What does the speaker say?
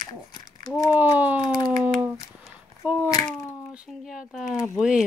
우와, 우와, 신기하다. 뭐예요?